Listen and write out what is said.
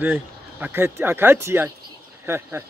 Dɛn? Akatia.